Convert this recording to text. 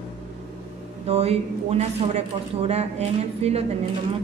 Doy una sobrecostura en el filo teniendo mucho